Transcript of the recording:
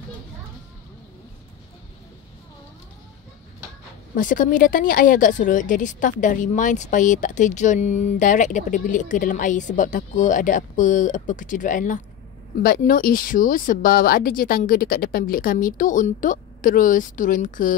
Masa kami datang ni air agak surut, jadi staff dah remind supaya tak terjun direct daripada bilik ke dalam air sebab takut ada apa-apa kecederaan lah. But no issue sebab ada je tangga dekat depan bilik kami tu untuk terus turun ke.